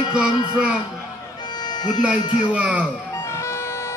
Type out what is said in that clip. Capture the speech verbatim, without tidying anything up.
Come from. Good night to you all.